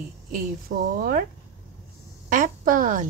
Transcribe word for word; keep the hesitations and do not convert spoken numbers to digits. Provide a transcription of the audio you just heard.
A for apple.